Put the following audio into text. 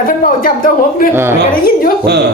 เพิ่นเว้าจำเจ้าหกเด้อก็ได้ยินอยู่ เออ